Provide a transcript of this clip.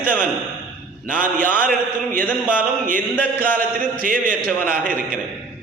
நான் யாரிடத்திலும் எதன்பாலும் எந்த காலத்திலும் தேவையற்றவனாக இருக்கிறேன்.